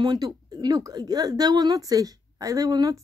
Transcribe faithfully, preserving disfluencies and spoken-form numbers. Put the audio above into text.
Umuntu, look, they will not say, they will not.